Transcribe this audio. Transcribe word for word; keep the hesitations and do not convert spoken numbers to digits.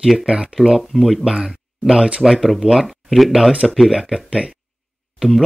ជាការធ្លាប់មួយបាន ដោយស្វ័យប្រវត្តិឬដោយសភាវគតិ។ ទម្លាប់។